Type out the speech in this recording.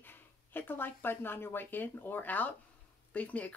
Hit the like button on your way in or out. Leave me a